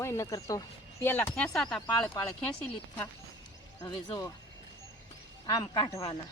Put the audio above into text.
હોય, નકર તો પેલા ખેંચાતા, પાળે પાળે ખેંચી લીધા. હવે જો આમ કાઢવાના.